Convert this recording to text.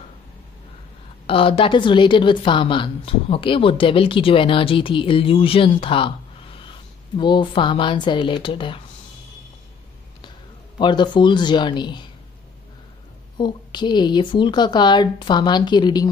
That is related with Fahmaan. Okay, वो devil की जो एनर्जी थी, इल्यूजन था, वो फाहमान से रिलेटेड है। और the fools journey. Okay, ये फूल का कार्ड फाहमान की रीडिंग।